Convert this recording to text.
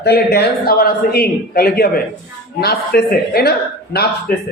তাহলে ড্যান্স আবার আছে ইং, তাহলে কি হবে? নাচতেছে, তাই না? নাচতেছে।